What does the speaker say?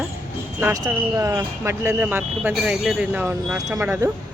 ನಾಷ್ಟ ನಮ್ಗೆ ಮಾಡಿಲ್ಲ ಅಂದರೆ ಮಾರ್ಕೆಟ್ ಬಂದರೆ ಇಲ್ಲೇ ರೀ ನಾವು ನಾಷ್ಟ ಮಾಡೋದು.